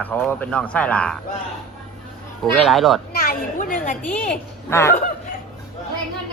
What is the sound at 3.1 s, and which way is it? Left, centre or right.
Speech, left.